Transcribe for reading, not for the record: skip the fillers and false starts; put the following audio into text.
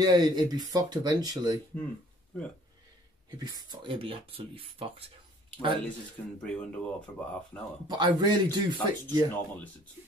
Yeah, it'd be fucked eventually. Yeah. It'd be absolutely fucked. Well, lizards can breathe underwater for about half an hour. But I really do think That's just normal lizards.